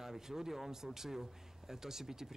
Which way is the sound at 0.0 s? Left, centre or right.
Centre.